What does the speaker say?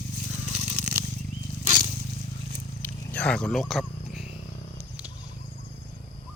หญ้าก็รกครับ